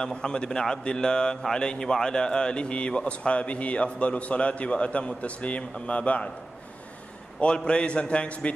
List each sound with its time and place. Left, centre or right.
0.0 s a man's voice: centre
7.3 s a man's voice: centre